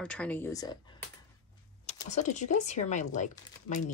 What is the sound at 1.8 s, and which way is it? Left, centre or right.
Speech, centre.